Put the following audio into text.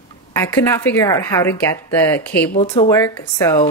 I could not figure out how to get the cable to work, so